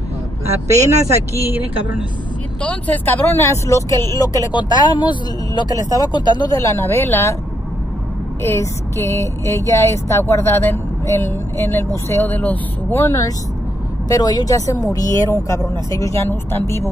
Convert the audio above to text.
Apenas aquí, miren, cabronas. Entonces, cabronas, lo que le contábamos, lo que le estaba contando de la Anabela, es que ella está guardada en el museo de los Warners, pero ellos ya se murieron, cabronas, ellos ya no están vivos.